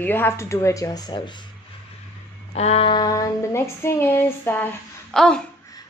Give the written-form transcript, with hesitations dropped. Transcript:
You have to do it yourself. And the next thing is that, oh,